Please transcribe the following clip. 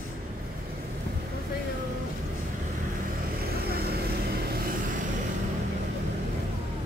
보세요.